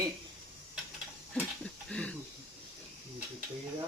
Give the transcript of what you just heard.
20 ปีแล้ว